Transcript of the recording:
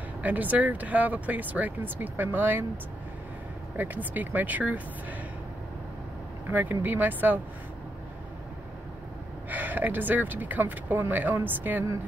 I deserve to have a place where I can speak my mind, where I can speak my truth, where I can be myself. I deserve to be comfortable in my own skin.